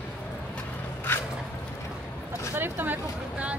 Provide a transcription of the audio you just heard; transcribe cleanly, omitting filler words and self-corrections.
A to tady v tom jako brutálně.